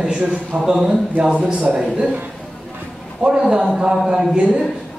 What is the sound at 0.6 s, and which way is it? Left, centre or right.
A man's voice, centre.